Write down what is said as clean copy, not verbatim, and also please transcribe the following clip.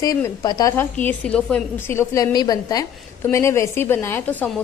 पता था कि ये स्लो फ्लेम में ही बनता है, तो मैंने वैसे ही बनाया। तो समोसा।